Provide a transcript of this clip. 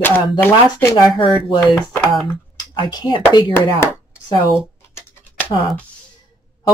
The last thing I heard was, I can't figure it out. So, huh.